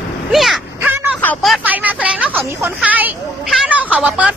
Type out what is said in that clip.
เนี่ย ถ้าน้องเขาเปิดไฟมาแสดงน้องเขามีคนไข้ ถ้าน้องเขาบ่เปิด